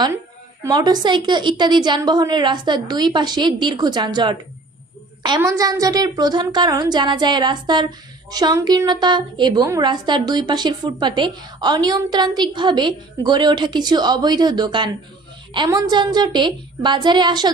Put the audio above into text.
Motorcycle ইত্যাদি যানবাহনের রাস্তার দুই পাশে দীর্ঘ যানজট। এমন যানজটের প্রধান কারণ জানা যায় রাস্তার সংকীর্ণতা এবং রাস্তার দুই পাশের ফুটপাতে অনিয়মতান্ত্রিকভাবে গড়ে ওঠা কিছু অবৈধ দোকান। এমন যানজটে বাজারে আসা।